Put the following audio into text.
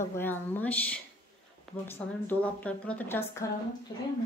Boyanmış. Bu sanırım dolaplar. Burada biraz karanlık duruyor ama.